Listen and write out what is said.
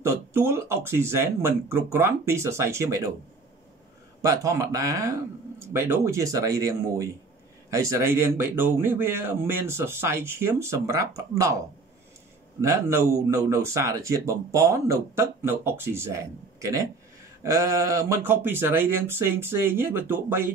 ទទួលអុកស៊ីហ្សែនមិនគ្រប់គ្រាន់ពីសរសៃឈាមបេះដូង។ បាទ ធម្មតាបេះដូងវាជាសរីរាង្គមួយ ហើយសរីរាង្គបេះដូងនេះវាមានសរសៃឈាមសម្រាប់ផ្ដល់ណានៅសារជាតិបំប៉ន នៅទឹក នៅអុកស៊ីហ្សែនគេណា។ មិនខុសពីសរីរាង្គផ្សេងផ្សេងទេ បើទោះបី